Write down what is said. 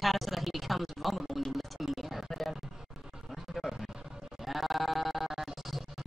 Pat it so that he becomes vulnerable when you lift him in the air. Open the door. Where's the door opening? Yes.